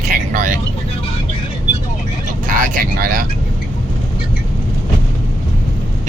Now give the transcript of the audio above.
แข่งหน่อย ต้องท้าแข่งหน่อยแล้ว